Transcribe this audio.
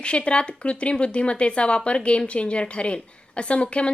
क्षेत्रात कृत्रिम बुद्धिमत्तेचा वापर गेम चेंजर ठरेल, असं मुख्यमंत्री.